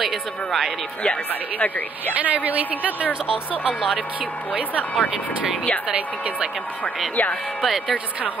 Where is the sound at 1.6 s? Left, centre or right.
Left.